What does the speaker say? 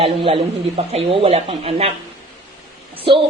Lalong-lalong hindi pa kayo, wala pang anak. So,